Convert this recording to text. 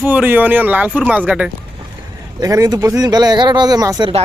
Union Lalpur মাছঘাটে। এখানে কিন্তু প্রতিদিন বেলা 11টা বাজে মাছের ডাক।